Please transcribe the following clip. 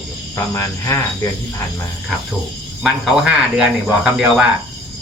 ประมาณ 5 เดือนที่ผ่านมา ครับถูก มันเขา5 เดือนเนี่ยบอกคำเดียวว่า